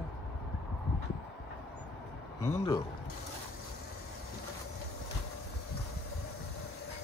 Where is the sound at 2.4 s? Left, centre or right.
Centre.